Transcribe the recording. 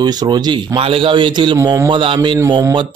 रोजी मालेगाव येथील मोहम्मद अमीन मोहम्मद.